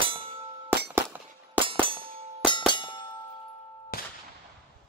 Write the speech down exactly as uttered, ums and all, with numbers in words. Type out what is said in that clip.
(no speech)